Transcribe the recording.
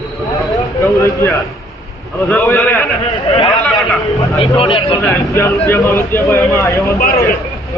14, 11. 11 રૂપિયામાં લખીએ ભાઈ, એમાં.